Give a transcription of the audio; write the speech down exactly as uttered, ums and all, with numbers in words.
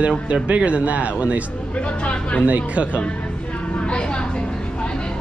They're, they're bigger than that when they when they cook them.